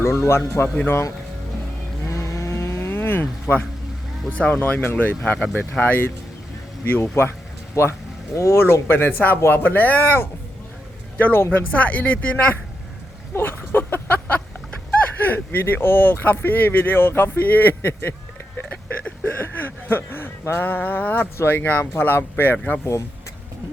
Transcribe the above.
ล้วนๆ พวกพี่น้อง ว่าผู้สาวน้อยเมืองเลยพากันไปถ่ายวิว พวก โอ้ ลงไปในสระบัวเพิ่นแล้ว เจ้าลงถึงสระอีหลีตินะ วิดีโอครับพี่ วิดีโอครับพี่ มาสวยงามพระราม 8 ครับผม